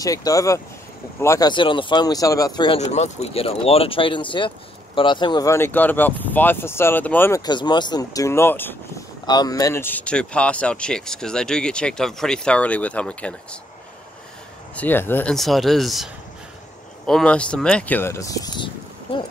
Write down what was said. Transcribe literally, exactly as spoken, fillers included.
Checked over. Like I said on the phone, we sell about three hundred a month. We get a lot of trade-ins here, but I think we've only got about five for sale at the moment because most of them do not um, manage to pass our checks, because they do get checked over pretty thoroughly with our mechanics. So yeah, the inside is almost immaculate. It's, yeah.